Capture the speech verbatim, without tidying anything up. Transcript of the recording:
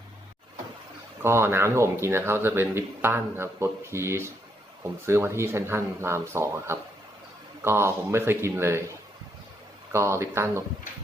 ก็น้ำที่ผมกินนะครับ จะเป็นลิปตันครับรสพีชผมซื้อมาที่เซ็นทรัลพระรามสองครับ ก็ผมไม่เคยกินเลย ก็ลิปตันรส